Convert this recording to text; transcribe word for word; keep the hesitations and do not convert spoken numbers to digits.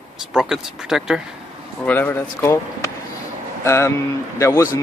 Sprocket protector, or whatever that's called. Um, there was